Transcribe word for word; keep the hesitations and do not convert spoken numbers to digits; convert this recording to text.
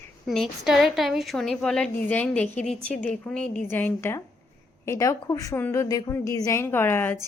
Next আর একটা আমি Sony পলার design দেখিয়ে দিচ্ছি। দেখুন এই ডিজাইনটা, এটাও খুব সুন্দর, দেখুন ডিজাইন করা আছে।